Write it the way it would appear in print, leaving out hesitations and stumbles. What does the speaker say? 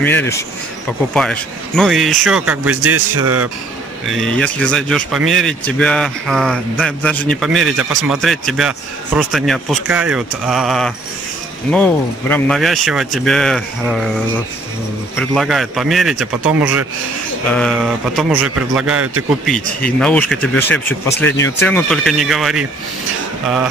Меришь, покупаешь. Ну и еще как бы здесь, если зайдешь померить, тебя, да, даже не померить, а посмотреть, тебя просто не отпускают, а ну, прям навязчиво тебе предлагают померить, а потом уже предлагают и купить. И на ушко тебе шепчут последнюю цену, только не говори.